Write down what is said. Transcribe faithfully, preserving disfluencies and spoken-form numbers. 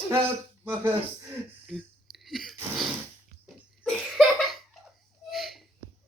Kağıt, makas.